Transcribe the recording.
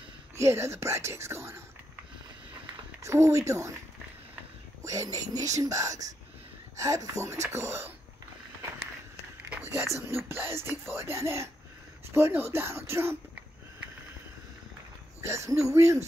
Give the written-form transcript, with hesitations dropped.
He had other projects going on. So what we doing? We had an ignition box, high performance coil. We got some new plastic for it down there, sporting old Donald Trump. We got some new rims.